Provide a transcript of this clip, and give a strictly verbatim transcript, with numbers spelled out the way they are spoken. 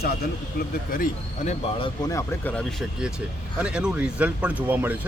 સાધન ઉપલબ્ધ કરી અને બાળકોને આપણે કરાવી શકીએ છીએ અને એનું રિઝલ્ટ પણ જોવા મળ્યું છે.